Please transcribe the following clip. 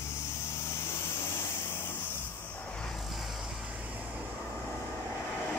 (no speech)